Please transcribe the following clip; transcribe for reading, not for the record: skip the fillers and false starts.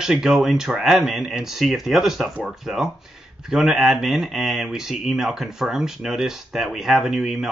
Actually go into our admin and see if the other stuff worked though. If we go into admin and we see email confirmed, notice that we have a new email.